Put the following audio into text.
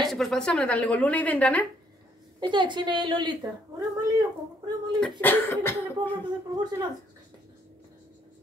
Προσπαθήσαμε να ήταν λίγο Λούνα ή δεν ήτανε; Εντάξει, είναι η Λολίτα. Ωραίο μαλλί έχω, ωραίο μαλλί. Ψηφίστε για τον επόμενο πρωθυπουργό της Ελλάδας.